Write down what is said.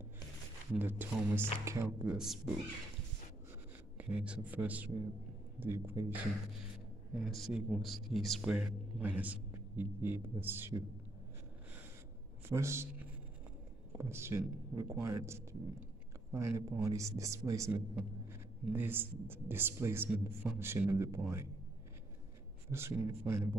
In the Thomas Calculus book. Okay, so first we have the equation s equals t squared minus 3t plus 2. First question required to find the body's displacement from this displacement function of the body. First we need to find the